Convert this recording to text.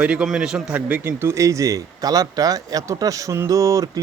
খয়েরি কম্বিনেশন থাকবে, কিন্তু এই যে কালারটা এতটা সুন্দর।